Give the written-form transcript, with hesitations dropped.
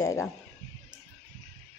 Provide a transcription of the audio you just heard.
जाएगा।